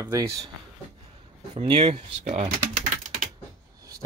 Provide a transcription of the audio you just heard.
These from new. It's got a